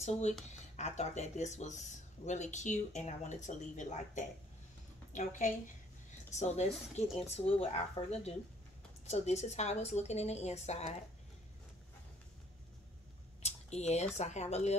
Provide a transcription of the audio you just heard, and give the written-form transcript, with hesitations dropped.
To it. I thought that this was really cute and I wanted to leave it like that. Okay, so let's get into it without further ado. So this is how it's looking in the inside. Yes, I have a little